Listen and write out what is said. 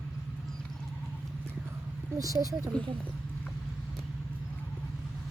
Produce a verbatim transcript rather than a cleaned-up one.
আমি শেষ হয়ে যাবো।